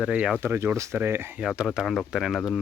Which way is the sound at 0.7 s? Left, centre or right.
Right.